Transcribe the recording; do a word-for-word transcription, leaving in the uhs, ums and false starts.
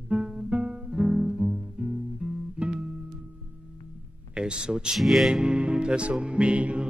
E so ciento, so mille.